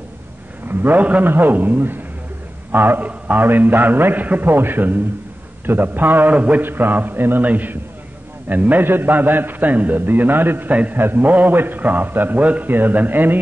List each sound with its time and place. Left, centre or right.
0.7 s a man's voice: right
1.2 s a man's voice: right
3.1 s a man's voice: right
3.4 s a man's voice: right
6.3 s a man's voice: right
6.6 s a man's voice: right
10.7 s a man's voice: right
11.0 s a man's voice: right
12.6 s a man's voice: right